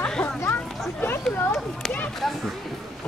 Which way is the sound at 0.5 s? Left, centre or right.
Left.